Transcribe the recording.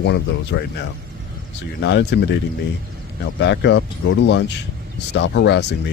One of those right now. So you're not intimidating me. Now back up, go to lunch, stop harassing me.